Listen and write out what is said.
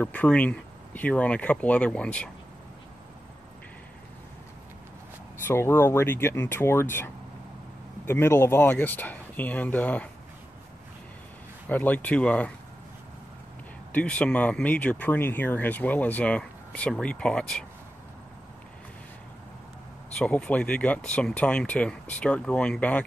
Pruning here on a couple other ones. So we're already getting towards the middle of August, and I'd like to do some major pruning here as well as some repots. So hopefully they got some time to start growing back.